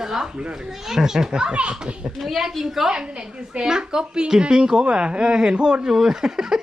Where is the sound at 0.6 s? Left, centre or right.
Centre.